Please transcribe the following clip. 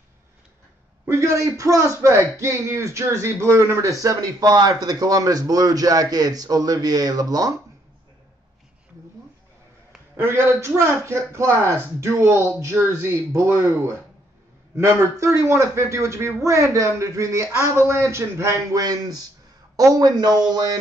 We've got a prospect game used jersey blue, number to 75 for the Columbus Blue Jackets, Olivier LeBlanc. And we got a draft class dual jersey blue, number 31 of 50, which will be random between the Avalanche and Penguins, Owen Nolan.